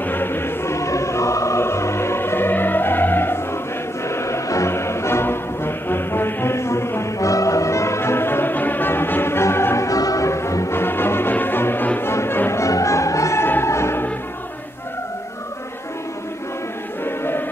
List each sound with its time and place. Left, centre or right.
0.0 s music: left
4.1 s music: left
7.2 s music: left
9.8 s music: left
10.8 s music: left
13.4 s music: left
17.0 s music: left